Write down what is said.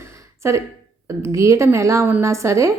సరే, గీయటం ఎలా ఉన్నా సరే.